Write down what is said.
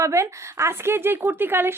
পাবেন। আজকে যে কুর্তি কালেকশন।